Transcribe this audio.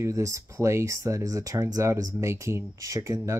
To this place that, as it turns out, is making chicken nuggets.